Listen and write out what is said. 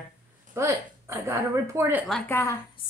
But I gotta report it like I